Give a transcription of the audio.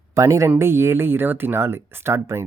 12/7/24 start பண்ணி.